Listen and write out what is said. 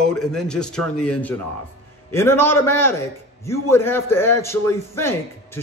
And then just turn the engine off. In an automatic, you would have to actually think to